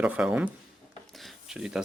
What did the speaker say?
Trofeum, czyli ta